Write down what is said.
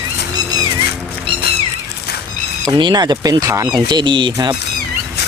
ตรงนี้น่าจะเป็นฐานของเจดีย์นะครับ